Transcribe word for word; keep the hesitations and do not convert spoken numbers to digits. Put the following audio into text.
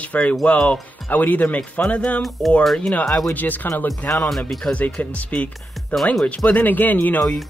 Very well, I would either make fun of them or, you know, I would just kind of look down on them because they couldn't speak the language. But then again, you know, you,